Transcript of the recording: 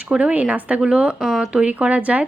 করেও এই নাস্তাগুলো তৈরি করা যায়।